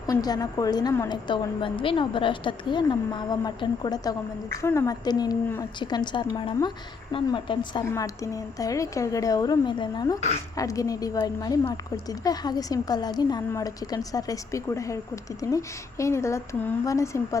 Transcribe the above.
ಹುಂಜಾನ ಕೋಳಿನ ಮನೆಗೆ ತೊಗೊಂಡು ಬಂದ್ವಿ. ನಾವು ಬರೋ ಅಷ್ಟೊತ್ತಿಗೆ ನಮ್ಮ ಮಾವ ಮಟನ್ ಕೂಡ ತೊಗೊಂಬಂದಿದ್ರು. ನಮ್ಮ ಅತ್ತೆ, ನೀನು ಚಿಕನ್ ಸಾರು ಮಾಡಮ್ಮ, ನಾನು ಮಟನ್ ಸಾರು ಮಾಡ್ತೀನಿ ಅಂತ ಹೇಳಿ ಕೆಳಗಡೆ ಅವರು, ಮೇಲೆ ನಾನು ಅಡುಗೆನೇ ಡಿವೈಡ್ ಮಾಡಿ ಮಾಡ್ಕೊಳ್ತಿದ್ವಿ. ಹಾಗೆ ಸಿಂಪಲ್ಲಾಗಿ ನಾನು ಮಾಡೋ ಚಿಕನ್ ಸಾರು ರೆಸಿಪಿ ಕೂಡ ಹೇಳ್ಕೊಡ್ತಿದ್ದೀನಿ. ಏನಿಲ್ಲ, ತುಂಬಾ ಸಿಂಪಲ್.